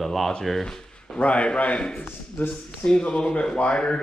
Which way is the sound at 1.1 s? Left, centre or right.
Left.